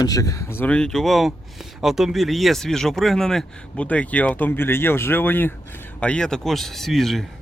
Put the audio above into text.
Зверніть увагу, автомобіль є свіжопригнаний, бо деякі автомобілі є вживані, а є також свіжі.